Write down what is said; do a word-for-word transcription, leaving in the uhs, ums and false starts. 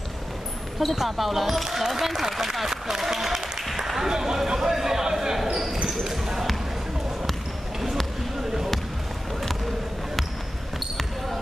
黑色八爆兩，兩分球進快速助攻。